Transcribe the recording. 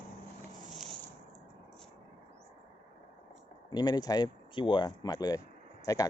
นี่ไม่ได้ใช้ขี้วัวหมักเลย ใช้กาก